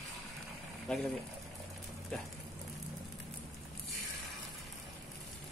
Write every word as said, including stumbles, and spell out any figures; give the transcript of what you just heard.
Lagi lagi. Dah.